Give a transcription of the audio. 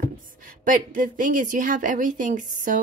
But the thing is, you have everything so